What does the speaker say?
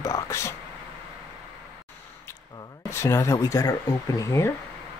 Box. Alright, so now that we got it open here,